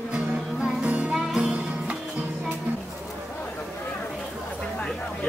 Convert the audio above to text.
วันใดที่ฉัน